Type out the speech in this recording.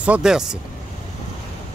Só desce.